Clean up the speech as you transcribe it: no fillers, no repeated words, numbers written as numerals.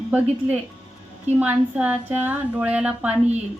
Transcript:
बघितले की माणसाच्या डोळ्याला पाणी येईल.